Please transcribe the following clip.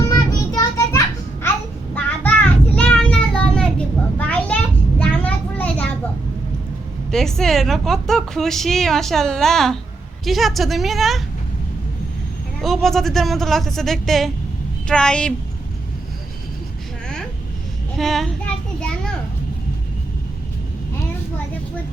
আমার ভিডিওটা আর বাবা আসলে আমরা রওনা দিব, বাইরে জামা খুলে যাব। দেখছেন ও কত খুশি, মাশাআল্লাহ। কি সাজছো তুমি না? উপজাতিদের মতো লাগতেছে দেখতে, ট্রাইব। হ্যাঁ। জানো?